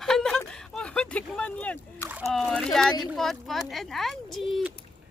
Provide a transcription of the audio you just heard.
Anak, huwag mo tikman yan. Oh, Riani Potpot and Angie.